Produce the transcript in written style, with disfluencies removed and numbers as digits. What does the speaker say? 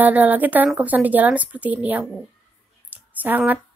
Ada lagi teman, kalau di jalan seperti ini ya, sangat.